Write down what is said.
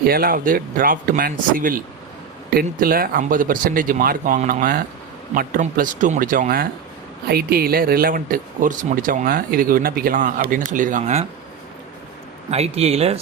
ஏழாவது draughtsman civil, 10த்தில் 50% mark வாங்கினவங்க மற்றும் +2 முடித்தவங்க, ஐடிஐயில் ரிலவெண்ட்டு கோர்ஸ் முடித்தவங்க இதுக்கு விண்ணப்பிக்கலாம் அப்படின்னு சொல்லியிருக்காங்க. ஐடிஐயில்.